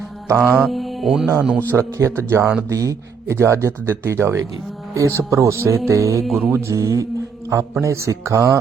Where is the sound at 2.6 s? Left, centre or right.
Right.